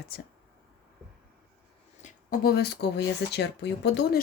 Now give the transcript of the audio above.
Обов'язково я зачерпую подони.